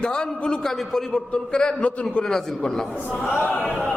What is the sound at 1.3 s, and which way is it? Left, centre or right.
Speech, centre.